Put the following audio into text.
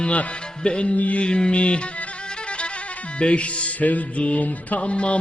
Ben 25 sevdim tamam.